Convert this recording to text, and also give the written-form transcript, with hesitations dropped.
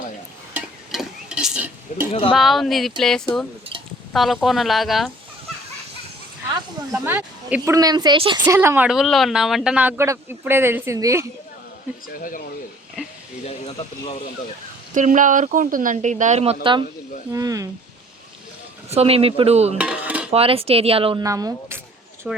బాగుంది ఇది ప్లేసు, తలకోన లాగా. ఇప్పుడు మేము శేషాచలం అడవుల్లో ఉన్నామంట, నాకు కూడా ఇప్పుడే తెలిసింది. తిరుమల వరకు ఉంటుందంట ఈ దారి మొత్తం. సో మేము ఇప్పుడు ఫారెస్ట్ ఏరియాలో ఉన్నాము. చూడండి.